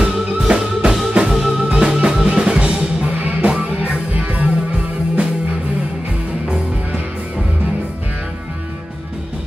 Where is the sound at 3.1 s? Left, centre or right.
Right.